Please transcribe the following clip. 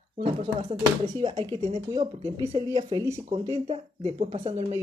Una persona bastante depresiva hay que tener cuidado porque empieza el día feliz y contenta, después pasando el medio.